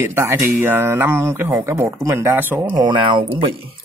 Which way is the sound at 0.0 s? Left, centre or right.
Centre.